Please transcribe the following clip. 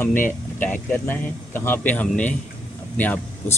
हमने अटैक करना है, कहाँ पे हमने अपने आप उस।